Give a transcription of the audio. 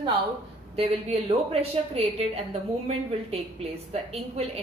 Out, there will be a low pressure created and the movement will take place. The ink will